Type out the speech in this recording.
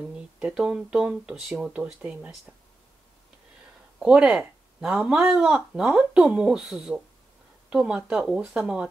に行ってトントンと仕事をしていました。これ、名前は何と申すぞ。とまた王様は。